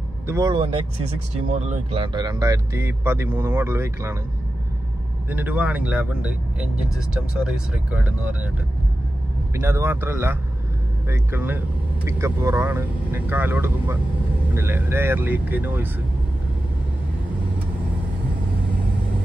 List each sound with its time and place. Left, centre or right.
0.3 s speech: centre
5.3 s speech: centre
9.6 s speech: centre